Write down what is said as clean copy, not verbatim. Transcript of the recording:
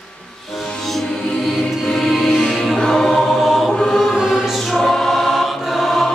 Și din nou în șoapta.